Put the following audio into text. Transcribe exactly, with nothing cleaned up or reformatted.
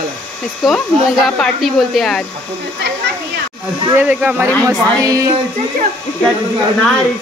इसको मोंगा पार्टी बोलते हैं आज। ये देखो हमारी मस्ती।